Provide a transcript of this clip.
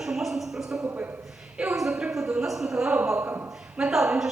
Що можна це просто купити. І ось, до прикладу, у нас металева балка. Метал, він же.